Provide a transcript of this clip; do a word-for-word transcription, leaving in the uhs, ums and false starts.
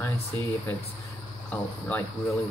I see if it's uh, like really.